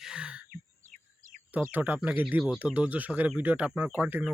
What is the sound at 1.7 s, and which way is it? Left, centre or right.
Speech, right.